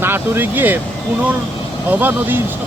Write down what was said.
নাটোরে গিয়ে পুনর্ভবা নদীর।